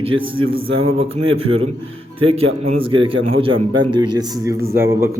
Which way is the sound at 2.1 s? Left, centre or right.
Right.